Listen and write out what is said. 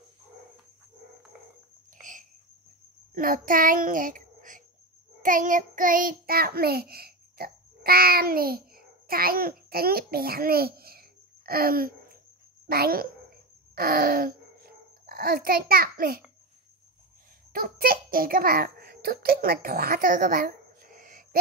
Màu xanh này, xanh là cây tạo này, cam này, xanh, xanh bẻ này, bánh, xanh tạo này, xúc xích này các bạn, xúc xích mà thỏa thôi các bạn.